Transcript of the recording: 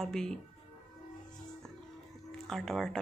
भी आटा वाटा।